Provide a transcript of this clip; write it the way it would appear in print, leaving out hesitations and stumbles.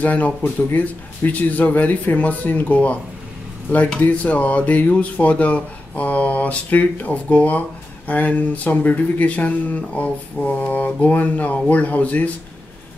Design of Portuguese, which is very famous in Goa. Like this, they use for the street of Goa and some beautification of Goan old houses.